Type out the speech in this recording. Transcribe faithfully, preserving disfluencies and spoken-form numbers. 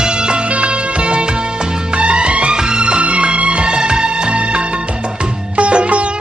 (no speech)